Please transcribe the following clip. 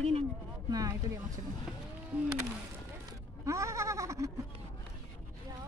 Nah, itu dia maksudnya.